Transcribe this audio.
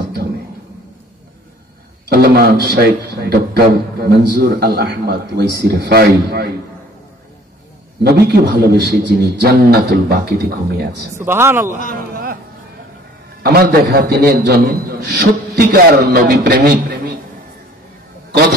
মাধ্যমে। আল্লামা শাইখ ডক্টর মনজুর আল আহমদ ওয়াইসি রেফাই নবীকে ভালোবেসে যিনি জান্নাতুল বাকিতে ঘুমিয়ে আছেন। সুবহানাল্লাহ। আমার দেখা তিনি একজন সত্যিকার নবী প্রেমিক। কথা।